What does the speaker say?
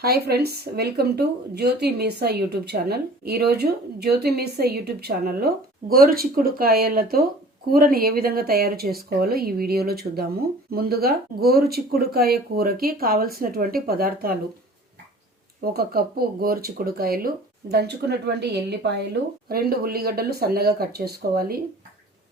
Hi friends, welcome to Jyothi Meesa YouTube channel. ఈరోజు జ్యోతి మీసా YouTube ఛానల్లో గోరు చిక్కుడు కాయలతో కూరని ఏ విధంగా తయారు చేసుకోవాలో ఈ వీడియోలో చూద్దాము. ముందుగా గోరు చిక్కుడుకాయ కూరకి కావలసినటువంటి పదార్థాలు: ఒక కప్పు గోరు చిక్కుడుకాయలు, దంచుకున్నటువంటి ఎల్లిపాయలు, 2 ఉల్లిగడ్డలు సన్నగా కట్ చేసుకోవాలి.